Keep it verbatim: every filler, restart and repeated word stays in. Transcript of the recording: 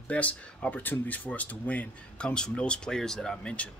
Best opportunities for us to win comes from those players that I mentioned.